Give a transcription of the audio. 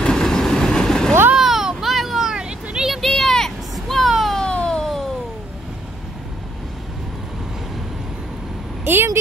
Whoa, my lord, it's an EMDX! Whoa! EMD.